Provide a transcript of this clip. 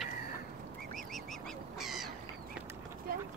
Don't.